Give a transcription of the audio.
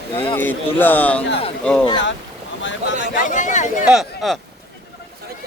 Eh, ito lang. Oh. Ah, ah.